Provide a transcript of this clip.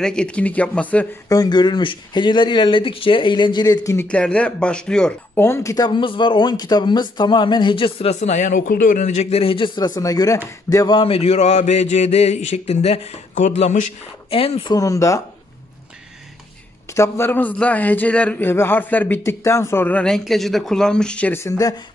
Etkinlik yapması öngörülmüş. Heceler ilerledikçe eğlenceli etkinlikler de başlıyor. 10 kitabımız var. 10 kitabımız tamamen hece sırasına, yani okulda öğrenecekleri hece sırasına göre devam ediyor. A, B, C, D şeklinde kodlamış. En sonunda kitaplarımızla heceler ve harfler bittikten sonra renkli hecede kullanılmış içerisinde.